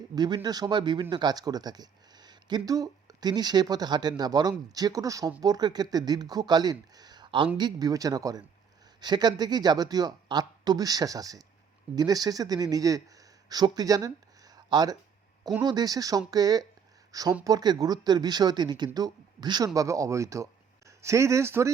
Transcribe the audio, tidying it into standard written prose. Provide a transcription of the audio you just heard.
বিভিন্ন সময় বিভিন্ন কাজ করে থাকে, কিন্তু তিনি সেই পথে হাঁটেন না, বরং যে কোনো সম্পর্কের ক্ষেত্রে দীর্ঘকালীন আঙ্গিক বিবেচনা করেন। সেখান থেকেই যাবতীয় আত্মবিশ্বাস আসে। দিনের শেষে তিনি নিজে শক্তি জানেন, আর কোনো দেশের সঙ্গে সম্পর্কের গুরুত্বের বিষয়ে তিনি কিন্তু ভীষণভাবে অবহিত। সেই রেশ ধরেই।